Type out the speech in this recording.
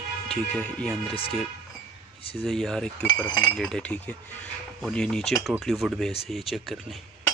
ठीक है। ये अंदर इसके पीसेज है, ये हर एक के ऊपर अपनी लिड है, ठीक है। और ये नीचे totally would base है, ये चेक कर लें।